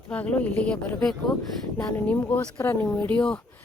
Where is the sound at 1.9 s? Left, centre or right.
Left.